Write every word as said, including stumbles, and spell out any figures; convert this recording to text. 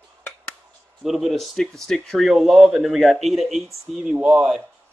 A little bit of stick-to-stick trio love, and then we got eight of eight Stevie Y.